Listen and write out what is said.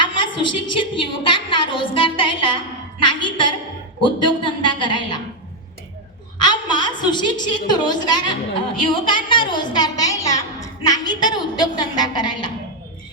आम्हा सुशिक्षित युवकांना रोजगार द्यायला, नाही तर उद्योगधंदा करायला. आम्हा सुशिक्षित युवकांना रोजगार द्यायला, नाही तर उद्योगधंदा करायला.